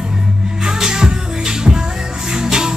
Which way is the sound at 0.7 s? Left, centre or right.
Right.